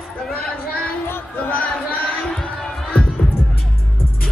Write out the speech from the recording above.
LeBron James, LeBron James.